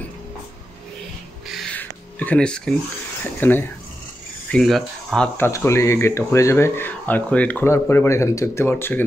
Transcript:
এখানে স্ক্রিন, এখানে ফিঙ্গার, হাত টাচ করলে এই গেটটা খুলে যাবে। আর গেট খোলার পরে পরে এখানে দেখতে পাচ্ছ।